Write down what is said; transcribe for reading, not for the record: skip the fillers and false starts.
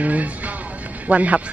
混合。